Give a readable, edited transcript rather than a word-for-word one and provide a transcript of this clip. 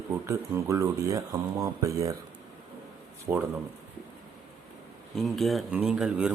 போட்டு உங்களுடைய அம்மா பெயர் போடணும். இங்கே நீங்கள்.